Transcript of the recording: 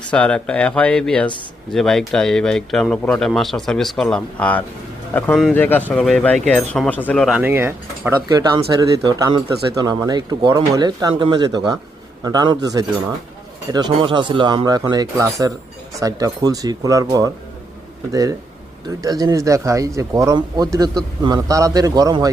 Sir একটা FIABS যে বাইকটা, এই বাইকটা আমরা পুরোটা মাস্টার সার্ভিস করলাম। আর এখন যে কাজটা করবো, এই বাইকের সমস্যা ছিল রানিংয়ে হঠাৎ করে টান ছেড়ে দিত, টান উঠতে চাইতো না, মানে একটু গরম হলে টান কমে যেত গা, টান উঠতে চাইতো না, এটা সমস্যা ছিল। আমরা এখন এই ক্লাসের সাইডটা খুলছি, খোলার পর আমাদের দুইটা জিনিস দেখাই যে গরম অতিরিক্ত, মানে তাড়াতাড়ি গরম হয়।